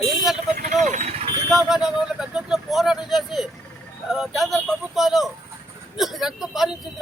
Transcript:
8 గంటల పెంచును శ్రీకాకుళం నగరంలో పెద్ద ఎత్తున పోరాటం చేసి కేంద్ర ప్రభుత్వాలు రక్తం పారించింది.